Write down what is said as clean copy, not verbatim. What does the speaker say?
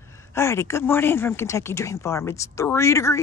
Alrighty, good morning from Kentucky Dream Farm. It's 3 degrees.